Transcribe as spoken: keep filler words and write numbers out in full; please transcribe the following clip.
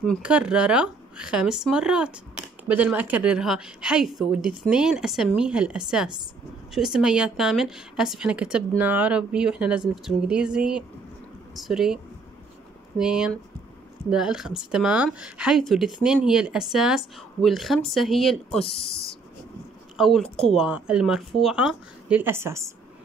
مكررة خمس مرات بدل ما أكررها، حيث الاثنين أسميها الأساس. شو اسمها يا ثامن؟ آسف، إحنا كتبنا عربي وإحنا لازم نكتب إنجليزي، sorry. اثنين للخمسة، تمام. حيث الاثنين هي الأساس والخمسة هي الأس أو القوى المرفوعة للأساس.